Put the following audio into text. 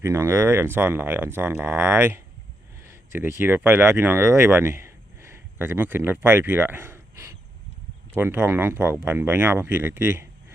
พี่น้องเอ้ยอ่อนซ่อนหลายอ่อนซ่อนหลาย สิได้ขี่รถไฟแล้วพี่น้องเอ้ยวันนี้ ก็จะมาขึ้นรถไฟพี่ละ พ้นท้องน้องพอกบันใบหญ้าพระพี่เลยที่